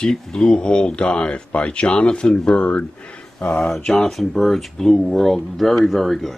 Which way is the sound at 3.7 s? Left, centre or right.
Centre.